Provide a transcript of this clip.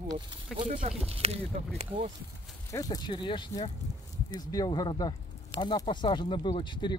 Вот это привит абрикос, это черешня из Белгорода. Она посажена была 4.